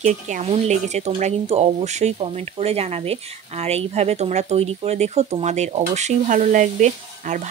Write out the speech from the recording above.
কেমন লেগেছে তোমরা কিন্তু অবশ্যই কমেন্ট করে জানাবে। আর এইভাবে তোমরা তৈরি করে দেখো, তোমাদের অবশ্যই ভালো লাগবে। আর।